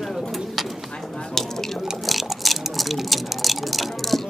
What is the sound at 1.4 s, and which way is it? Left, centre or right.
Speech, centre.